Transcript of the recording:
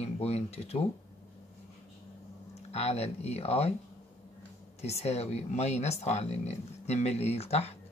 0.2 على ال EI تساوي minus، طبعا لأن 2 مللي دي لتحت.